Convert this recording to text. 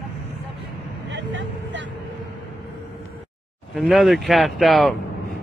Another cast out.